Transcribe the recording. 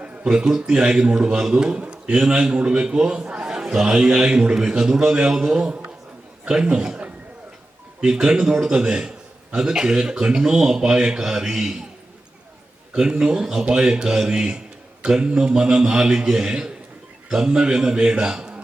ಪ್ರಕೃತಿಯಾಗಿ ನೋಡಬಾರ್ದು. ಏನಾಗಿ ನೋಡಬೇಕು? ತಾಯಿಯಾಗಿ ನೋಡಬೇಕು. ಅದು ನೋಡೋದು ಯಾವುದು? ಕಣ್ಣು. ಈ ಕಣ್ಣು ನೋಡ್ತದೆ. ಅದಕ್ಕೆ ಕಣ್ಣು ಅಪಾಯಕಾರಿ, ಕಣ್ಣು ಅಪಾಯಕಾರಿ. ಕಣ್ಣು ಮನ ನಾಲಿಗೆ ತನ್ನವೆನ ಬೇಡ.